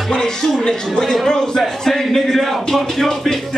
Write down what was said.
When they shooting at you, where your bros at? Same nigga that'll fuck your bitch.